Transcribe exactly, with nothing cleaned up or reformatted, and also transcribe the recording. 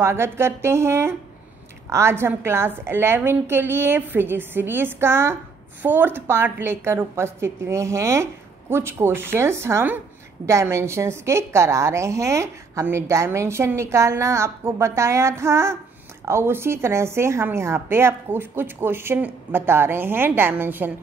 स्वागत करते हैं। आज हम क्लास इलेवन के लिए फिजिक्स सीरीज़ का फोर्थ पार्ट लेकर उपस्थित हुए हैं। कुछ क्वेश्चंस हम डायमेंशंस के करा रहे हैं। हमने डायमेंशन निकालना आपको बताया था और उसी तरह से हम यहाँ पे आपको कुछ क्वेश्चन बता रहे हैं डायमेंशन।